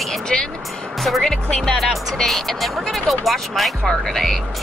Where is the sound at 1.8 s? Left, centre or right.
Centre.